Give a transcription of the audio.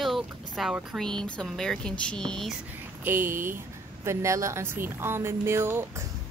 Milk, sour cream, some American cheese, a vanilla unsweetened almond milk.